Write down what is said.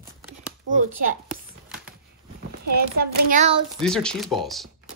Ooh, chips. Here's something else. These are cheese balls.